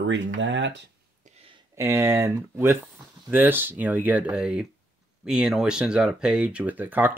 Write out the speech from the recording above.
Reading that. And with this, you know, you get a, Ian always sends out a page with the